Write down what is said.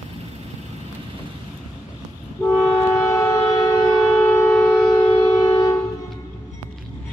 (no speech)